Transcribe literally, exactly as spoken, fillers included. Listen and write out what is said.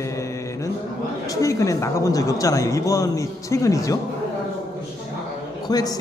최근에 나가본 적이 없잖아요. 이번이 최근이죠? 코엑스.